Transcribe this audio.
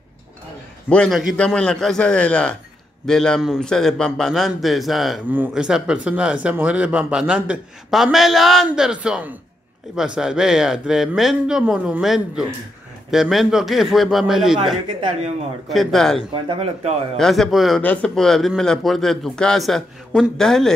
Bueno, aquí estamos en la casa de Despampanante, esa persona, esa mujer de Pampanante, Pamela Anderson. Ahí va, vea, tremendo monumento. Tremendo, ¿qué fue, Pamelita? Hola, Mario, ¿qué tal, mi amor? ¿Qué tal? Cuéntamelo todo. Gracias por abrirme la puerta de tu casa. Dale.